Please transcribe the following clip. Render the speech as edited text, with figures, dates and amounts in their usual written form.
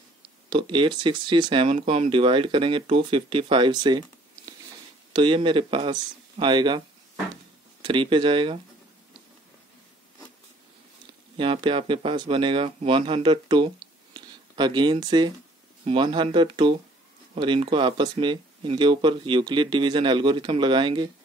तो 867 को हम डिवाइड करेंगे 255 से, तो ये मेरे पास आएगा 3 पे जाएगा, यहाँ पे आपके पास बनेगा 102, अगेन से 102, और इनको आपस में इनके ऊपर Euclid division algorithm लगाएंगे।